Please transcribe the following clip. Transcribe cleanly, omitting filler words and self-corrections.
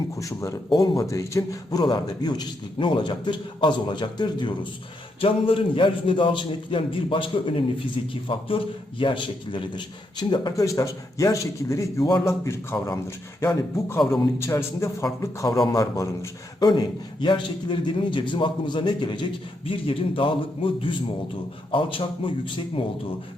Koşulları olmadığı için buralarda biyoçeşitlilik ne olacaktır? Az olacaktır diyoruz. Canlıların yeryüzünde dağılışını etkileyen bir başka önemli fiziki faktör yer şekilleridir. Şimdi arkadaşlar, yer şekilleri yuvarlak bir kavramdır. Yani bu kavramın içerisinde farklı kavramlar barınır. Örneğin yer şekilleri denilince bizim aklımıza ne gelecek? Bir yerin dağlık mı düz mü olduğu, alçak mı yüksek mi olduğu,